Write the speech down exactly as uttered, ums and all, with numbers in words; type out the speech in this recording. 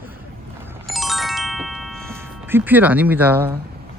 피피엘 아닙니다.